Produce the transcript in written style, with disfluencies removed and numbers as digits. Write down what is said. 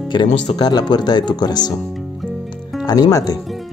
Queremos tocar la puerta de tu corazón. Anímate.